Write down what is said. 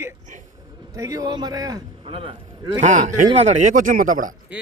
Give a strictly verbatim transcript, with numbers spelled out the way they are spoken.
ತೆಗಿವೋ ಮರಯ. ಹಾಂ, ಹೆಂಗೆ ಮಾತಾಡ, ಏಕೋಚನ ಮಾತಾಡ.